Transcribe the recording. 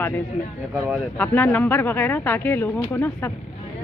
दें इसमें। मैं करवा देता हूँ। अपना नंबर वगैरह ताकि लोगों को ना सब।